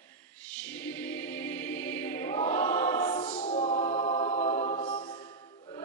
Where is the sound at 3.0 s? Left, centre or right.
Left.